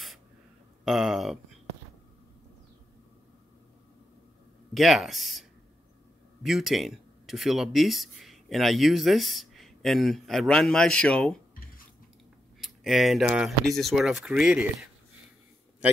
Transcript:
gas, butane, to fill up this, and I use this and I run my show, and this is what I've created. I